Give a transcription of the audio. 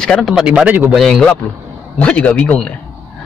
Sekarang tempat ibadah juga banyak yang gelap loh. Gue juga bingung ya.